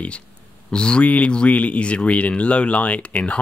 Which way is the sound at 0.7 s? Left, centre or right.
Centre.